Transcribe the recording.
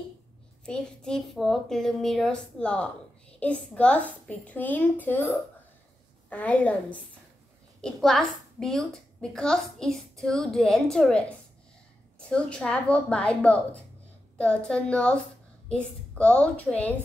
54 kilometers long. It goes between two islands. It was built because it's too dangerous to travel by boat. The tunnels is go trains.